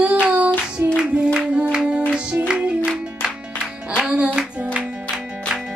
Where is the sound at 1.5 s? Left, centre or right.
Right.